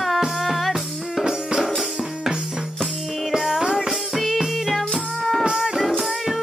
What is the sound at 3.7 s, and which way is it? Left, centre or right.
Music, centre.